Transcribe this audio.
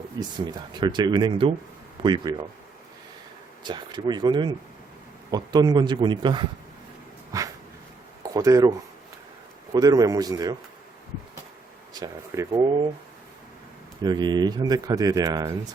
있습니다. 결제 은행도 보이고요. 자, 그리고 이거는 어떤 건지 보니까 그대로 메모지인데요. 자, 그리고 여기 현대카드에 대한